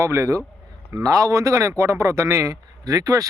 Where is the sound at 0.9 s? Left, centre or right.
Right.